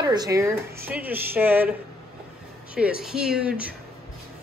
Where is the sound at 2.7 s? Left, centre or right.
Centre.